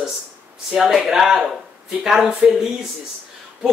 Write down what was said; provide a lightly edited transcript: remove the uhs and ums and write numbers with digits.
Se alegraram, ficaram felizes.